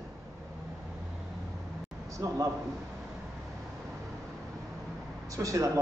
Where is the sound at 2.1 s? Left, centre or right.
Right.